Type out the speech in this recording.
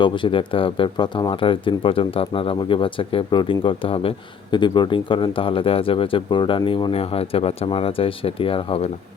অবশ্যই দেখতে হবে। প্রথম 28 দিন পর্যন্ত আপনারা মুরগি বাচ্চাকে ব্রোডিং করতে হবে। যদি ব্রোডিং করেন তাহলে দেখা যাবে যে ব্রোডার নিউমোনিয়া হয়, যে বাচ্চা মারা যায়, সেটি আর হবে না।